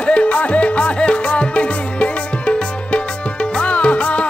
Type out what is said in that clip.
आहे आहे ख्वाब ही में, हाँ हाँ।